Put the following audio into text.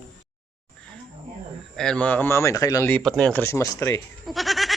Ayan mga kamamay, nakailang lipat na yung Christmas tree.